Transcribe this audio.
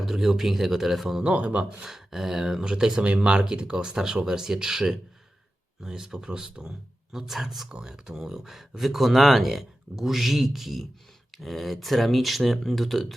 Drugiego pięknego telefonu, no chyba może tej samej marki, tylko starszą wersję 3. No jest po prostu, no cacko, jak to mówią. Wykonanie, guziki, ceramiczny,